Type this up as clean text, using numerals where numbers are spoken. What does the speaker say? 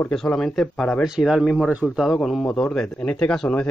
Porque solamente para ver si da el mismo resultado con un motor de, en este caso no es de